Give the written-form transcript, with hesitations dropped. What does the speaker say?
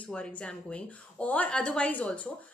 Who are exam going or otherwise also.